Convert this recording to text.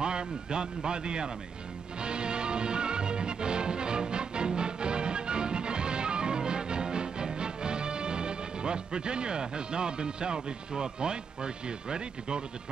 Harm done by the enemy. West Virginia has now been salvaged to a point where she is ready to go to the